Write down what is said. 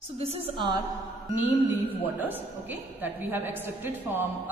So this is our neem leaf waters, okay, that we have extracted from